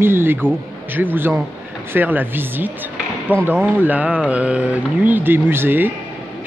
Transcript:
Lego. Je vais vous en faire la visite pendant la nuit des musées.